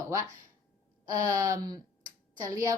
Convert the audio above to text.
บอกว่า จะเรียก